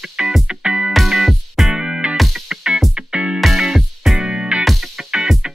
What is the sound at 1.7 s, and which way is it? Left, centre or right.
Music, centre.